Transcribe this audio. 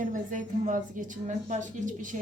Ve zeytin vazgeçilmez. Başka hiçbir şey.